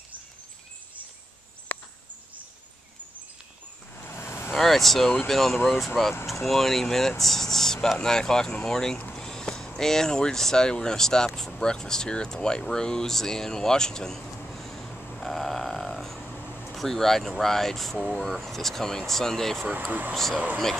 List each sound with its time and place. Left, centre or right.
1.7 s cricket: left
3.9 s vehicle: left
4.6 s speech: centre
9.1 s a sound: centre
9.8 s speech: centre
14.5 s vehicle: centre
15.1 s a sound: centre
16.7 s speech: centre
19.9 s speech: right